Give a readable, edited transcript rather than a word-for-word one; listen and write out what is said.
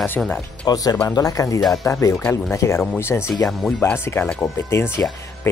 Nacional. Observando a las candidatas veo que algunas llegaron muy sencillas, muy básicas a la competencia.